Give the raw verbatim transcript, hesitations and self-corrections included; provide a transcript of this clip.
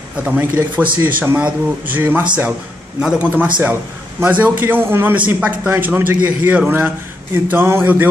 A tua mãe queria que fosse chamado de Marcelo. Nada contra Marcelo. Mas eu queria um, um nome assim impactante, um nome de guerreiro, né? Então eu dei.